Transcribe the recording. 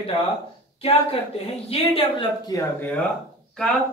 बेटा क्या करते हैं, ये डेवलप किया गया कब?